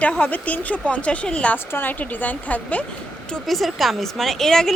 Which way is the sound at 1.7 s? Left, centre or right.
Left.